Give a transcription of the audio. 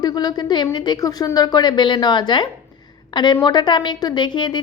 রুটিগুলো কিন্তু এমনিতেই খুব সুন্দর করে বেলে নেওয়া যায়। আর এর মোটাটা আমি একটু দেখিয়ে দিচ্ছি।